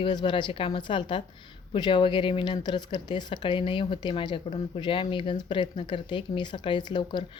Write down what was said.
दिवसभराचे कामं चालतात. पूजा वगैरे मी नंतरच करते, सकाळी नाही होते माझ्याकडून पूजा. मी गंज प्रयत्न करते की मी सकाळीच लवकर.